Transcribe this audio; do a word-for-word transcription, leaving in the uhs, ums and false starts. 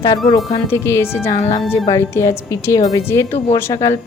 তারপর ওখান থেকে এসে জানলাম যে বাড়িতে আজ পিঠে হবে, যেহেতু বর্ষাকাল।